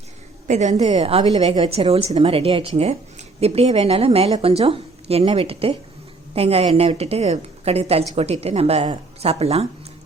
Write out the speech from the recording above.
இப்போ இது வந்து ஆவியில் வேக வச்ச ரோல்ஸ் இந்த மாதிரி ரெடி ஆயிடுச்சுங்க. இது இப்படியே வேணாலும் மேலே கொஞ்சம் எண்ணெய் விட்டுட்டு, தேங்காய் எண்ணெய் விட்டுட்டு கடுகு தாளித்து கொட்டிட்டு நம்ம சாப்பிட்லாம்.